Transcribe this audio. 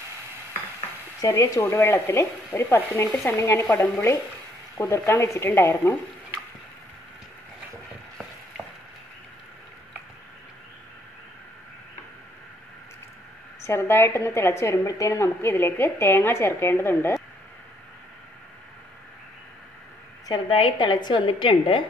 ചെറിയ ചൂടുവെള്ളത്തിൽ ഒരു 10 മിനിറ്റ് സമയം ഞാൻ കൊടംപുളി കുതിർക്കാൻ വെച്ചിട്ടുണ്ടായിരുന്നു. ചെറുതായിട്ടൊന്ന് തിളച്ച് വരുമ്പോഴത്തേനും നമുക്ക് ഇതിലേക്ക് തേങ്ങ ചേർക്കേണ്ടതുണ്ട്. ചെറുതായി തിളച്ച് വന്നിട്ടുണ്ട്.